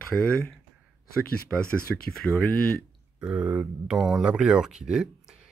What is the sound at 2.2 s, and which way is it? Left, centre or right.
Speech, centre.